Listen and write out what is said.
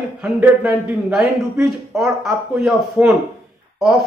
999 rupees और आपको यह फोन ऑफ।